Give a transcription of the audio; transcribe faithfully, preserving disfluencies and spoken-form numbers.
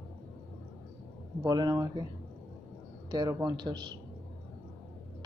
বলেন আমাকে। তেরো পঞ্চাশ।